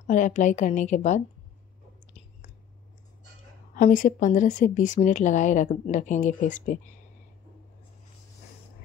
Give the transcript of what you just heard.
और अप्लाई करने के बाद हम इसे 15 से 20 मिनट लगाए रखेंगे फेस पे।